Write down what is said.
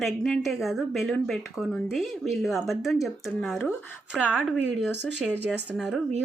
ప్రెగ్నెంటే కాదు, బెలూన్ పెట్టుకొని ఉంది. వీళ్ళు అబద్ధం చెప్తున్నారు, fraud videos share చేస్తున్నారు.